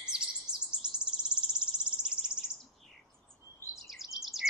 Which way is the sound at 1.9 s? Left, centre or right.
Centre.